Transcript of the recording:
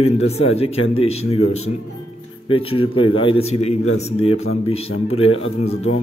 Evinde sadece kendi eşini görsün ve çocuklarıyla, ailesiyle ilgilensin diye yapılan bir işlem. Buraya adınızı, doğum